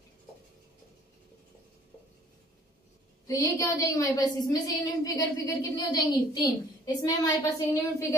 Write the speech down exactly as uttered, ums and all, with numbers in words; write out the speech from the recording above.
तो ये क्या हो जाएगी हमारे पास, इसमें significant figure figure कितनी हो जाएंगी तीन, इसमें हमारे पास सिग्निफिकेंट फिगर।